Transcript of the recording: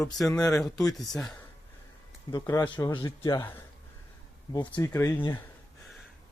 Корупціонери, готуйтеся до кращого життя, бо в цій країні.